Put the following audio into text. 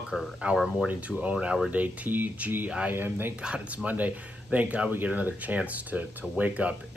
Our morning to own our day, TGIM. Thank God it's Monday. Thank God we get another chance to wake up.